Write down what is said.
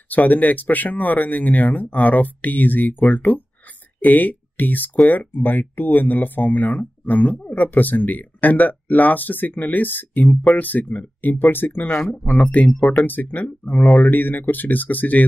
So അതിന്റെ expression എന്ന് പറയുന്നത് എങ്ങനെയാണ്? R of t is equal to A t square by 2 എന്നുള്ള ഫോമിലാണ് നമ്മൾ റെപ്രസെന്റ് ചെയ്യുക. And the last signal is impulse signal. Impulse signal ആണ് one of the important signal. നമ്മൾ ഓൾറെഡി ഇതിനെക്കുറിച്ച് ഡിസ്കസ്.